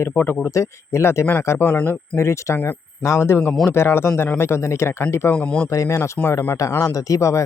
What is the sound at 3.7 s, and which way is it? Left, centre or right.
Speech, left.